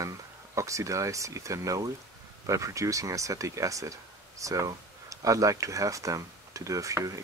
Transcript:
Oxidize ethanol by producing acetic acid. So I'd like to have them to do a few